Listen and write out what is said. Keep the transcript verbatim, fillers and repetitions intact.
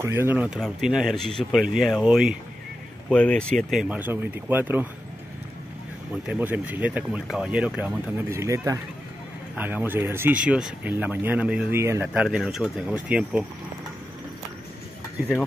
Concluyendo nuestra rutina de ejercicios por el día de hoy, jueves siete de marzo de dos mil veinticuatro. Montemos en bicicleta como el caballero que va montando en bicicleta. Hagamos ejercicios en la mañana, mediodía, en la tarde, en la noche cuando tengamos tiempo. Si tenemos